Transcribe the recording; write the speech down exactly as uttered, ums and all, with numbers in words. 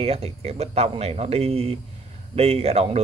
Thì cái bít tông này nó đi đi cái đoạn đường.